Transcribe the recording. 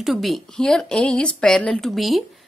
To B. Here A is parallel to B.